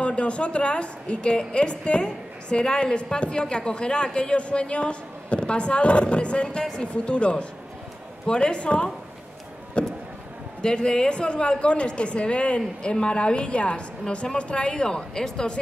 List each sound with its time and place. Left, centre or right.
0.0 s a woman's voice: left
6.6 s speech: centre
6.9 s a woman's voice: left
9.8 s vehicle: left
10.6 s a woman's voice: centre